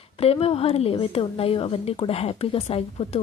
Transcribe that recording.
ప్రేమ వ్యవహారాలు ఏవైతే ఉన్నాయో అవన్నీ కూడా హ్యాపీగా సాగిపోతూ.